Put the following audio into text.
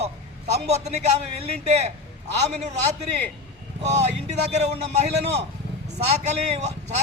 తంబొత్తనికి ఆమె వెళ్ళింటే ఆమెను రాత్రి ఇంటి దగ్గర ఉన్న మహిళను సాకలి.